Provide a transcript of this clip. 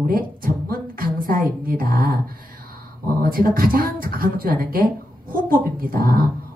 노래 전문 강사입니다. 제가 가장 강조하는 게 호흡법입니다.